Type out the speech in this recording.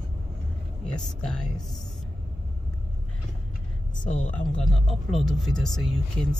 Yes, guys. So I'm gonna upload the video so you can